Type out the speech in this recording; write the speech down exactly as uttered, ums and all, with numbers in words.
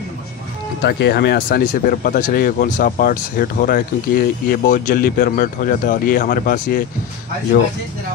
ताकि हमें आसानी से फिर पता चलेगा कौन सा पार्ट्स हीट हो रहा है, क्योंकि ये बहुत जल्दी फिर मेल्ट हो जाता है। और ये हमारे पास ये जो।